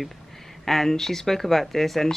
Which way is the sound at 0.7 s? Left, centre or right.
Centre.